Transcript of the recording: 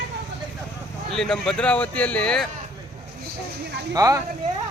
ಇಲ್ಲಿ ನಮ್ಮ ಭದ್ರಾವತಿಯಲ್ಲಿ.